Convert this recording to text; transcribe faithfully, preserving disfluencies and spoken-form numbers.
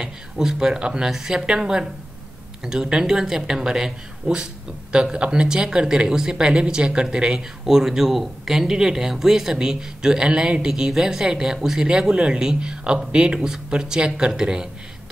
उस पर अपना सितंबर जो इक्कीस सितंबर है उस तक अपना चेक करते रहे, उससे पहले भी चेक करते रहे। और जो कैंडिडेट हैं वे सभी जो N I T की वेबसाइट है उसे रेगुलरली अपडेट उस पर चेक करते रहें।